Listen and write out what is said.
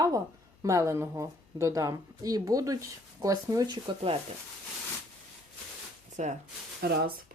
Меленого додам. І будуть класнючі котлети. Це раз.